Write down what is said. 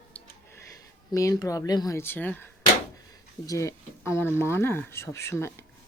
Main problem হয়েছে যে আমার মা না সবসময়।